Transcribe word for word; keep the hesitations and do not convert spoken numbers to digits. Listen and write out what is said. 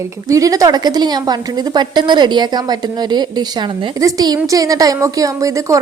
വീഡിയോയുടെ തുടക്കത്തിൽ ഞാൻ പറഞ്ഞിട്ടുണ്ട് ഇത് പെട്ടെന്ന് റെഡിയാക്കാൻ പറ്റുന്ന ഒരു ഡിഷാണെന്ന്. ഇത് സ്റ്റീം ചെയ്യുന്ന ടൈമൊക്കെ ആകുമ്പോൾ ഇത്.